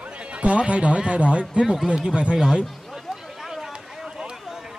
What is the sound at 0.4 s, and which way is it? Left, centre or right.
Speech, right.